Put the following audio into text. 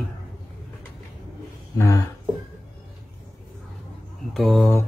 Nah, untuk